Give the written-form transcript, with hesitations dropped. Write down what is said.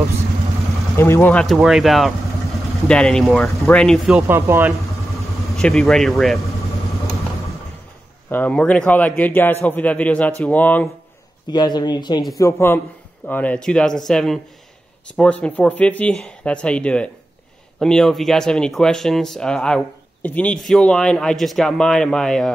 And we won't have to worry about that anymore. Brand new fuel pump on. Should be ready to rip. We're going to call that good, guys. Hopefully that video is not too long. If you guys ever need to change the fuel pump on a 2007 Sportsman 450, that's how you do it. Let me know if you guys have any questions. If you need fuel line, I just got mine at my